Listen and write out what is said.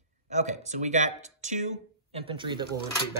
Okay, so we got 2 infantry that will retreat back.